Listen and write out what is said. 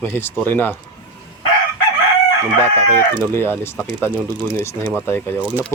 May history na. Nung bata kayo tinulian is nakita niyo yung dugo niyo is nahimatay kayo. Wag na po.